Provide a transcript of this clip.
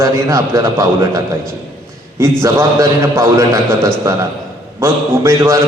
जबाबदारीनं आपल्याला पावलं टाकायची. ही जबाबदारीनं पावलं टाकत असताना मग उमेदवार.